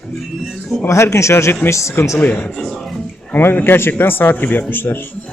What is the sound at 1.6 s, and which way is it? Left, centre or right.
Speech, left.